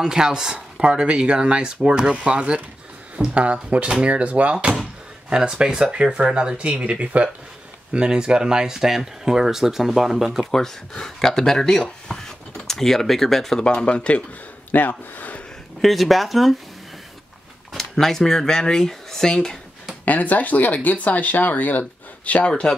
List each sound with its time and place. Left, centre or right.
0.0 s speech: centre
3.2 s speech: right
7.9 s speech: centre
10.4 s speech: centre
13.6 s speech: left
14.7 s speech: left
15.8 s speech: centre
17.7 s speech: centre
20.1 s speech: left
22.5 s speech: centre